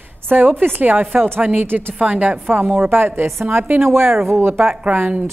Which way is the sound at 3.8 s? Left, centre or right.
Right.